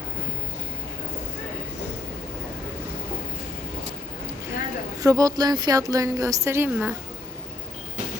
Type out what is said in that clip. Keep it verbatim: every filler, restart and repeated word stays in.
Robotların fiyatlarını göstereyim mi?